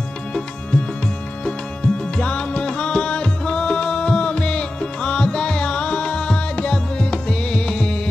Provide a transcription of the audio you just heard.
जाम हाथों में आ गया जब से।